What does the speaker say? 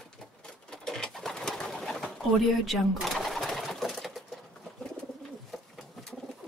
Audio Jungle.